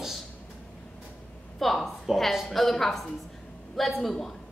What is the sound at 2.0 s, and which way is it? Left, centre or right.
A woman's voice, centre.